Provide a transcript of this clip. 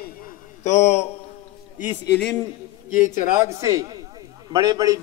तो इस इल्म के चिराग से बड़े बड़े।